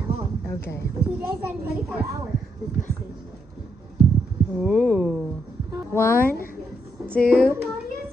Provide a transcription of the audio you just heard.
Okay. 2 days and 24 hours. Ooh. One, two.